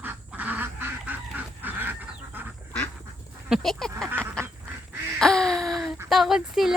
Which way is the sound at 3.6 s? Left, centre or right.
Centre.